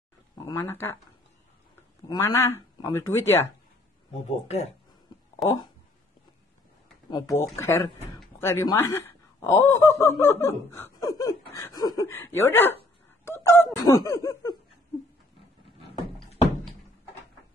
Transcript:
Mau kemana, Kak? Mau kemana? Mau ambil duit ya? Mau boker. Oh, mau boker. Boker di mana? Oh, yaudah, tutup.